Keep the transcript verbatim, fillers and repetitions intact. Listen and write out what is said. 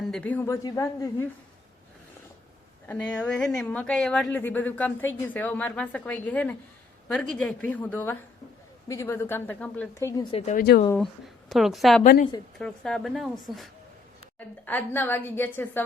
ભીહું બધું બાંધી દીધું અને હવે હે ને મકાઈ વાટલી લીધી, બધું કામ થઈ ગયું છે. હવે મારા પાંસક વાગી હે ને વર્ગી જાય ભીહું દોવા. બીજું બધું કામ તો કમ્પ્લીટ થઈ ગયું છે. તો હવે જો થોડોક સા બને છે, થોડોક સા બનાવું છું. આજના વાગી ગયા છે.